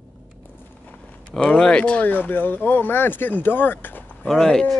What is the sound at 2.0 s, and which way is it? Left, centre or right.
Speech, left.